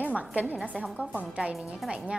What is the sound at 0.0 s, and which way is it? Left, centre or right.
A woman's voice, right.